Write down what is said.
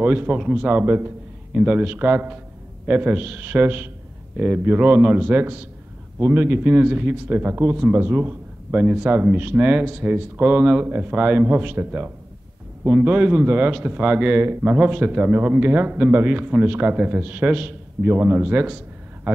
אויספארשונגס ארבעט אין דער לשכת 06 ביורא 06, וואו מיר געפינען זיך איצט אויף א קורצן באזוך ביי ניצב משנה, ס'הייסט קאלאנעל אפרים האפשטעטער. און דא איז אונזער ערשטע פראגע, מר האפשטעטער, מיר האבן געהערט דעם באריכט פון לשכת 06 ביורא 06, אז.